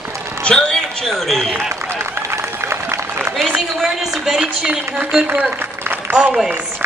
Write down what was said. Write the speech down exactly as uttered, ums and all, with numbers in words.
Chariot of Charity. Raising awareness of Betty Chin and her good work, always.